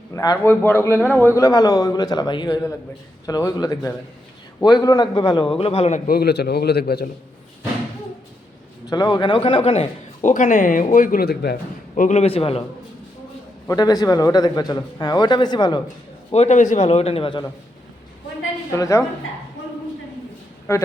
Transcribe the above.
আর ওই বড়োগুলো নেবে না, ওইগুলো ভালো, ওইগুলো চালাবা, হিরো হিরো লাগবে। চলো ওইগুলো দেখবে এবার, ওইগুলো লাগবে ভালো, ওইগুলো ভালো লাগবে, ওইগুলো চলো, ওইগুলো দেখবে, চলো চলো ওখানে ওখানে ওখানে ওখানে ওইগুলো দেখবে, ওইগুলো বেশি ভালো, ওটা বেশি ভালো, ওটা দেখবে, চলো। হ্যাঁ ওইটা বেশি ভালো, ওইটা বেশি ভালো, ওইটা নিবা, চলো চলো যাও। ওইটা।